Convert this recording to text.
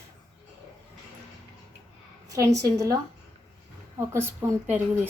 Friends, ఇందులో ఒక spoon పెరుగు.